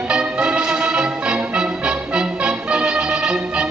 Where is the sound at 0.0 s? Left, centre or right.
Centre.